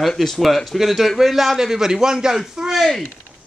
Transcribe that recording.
I hope this works. We're going to do it really loud, everybody. One go, three.